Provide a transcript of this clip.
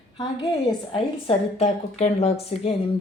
ಹಾಗೆ ill Saritha cook and ವ್ಲಾಗ್ಸಿಗೆ ನಿಮ್ಮ.